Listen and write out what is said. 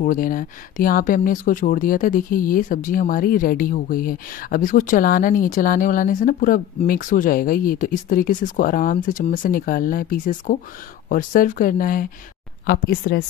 छोड़ देना है। तो यहाँ पे हमने इसको छोड़ दिया था। देखिए ये सब्जी हमारी रेडी हो गई है। अब इसको चलाना नहीं है, चलाने वलाने से ना पूरा मिक्स हो जाएगा ये। तो इस तरीके से इसको आराम से चम्मच से निकालना है पीसेस को और सर्व करना है। आप इस रेसिपी।